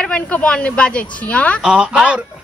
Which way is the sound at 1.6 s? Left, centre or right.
Centre.